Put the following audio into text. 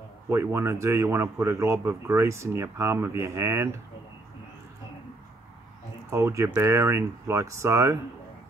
What you want to do, you want to put a glob of grease in your palm of your hand. Hold your bearing like so.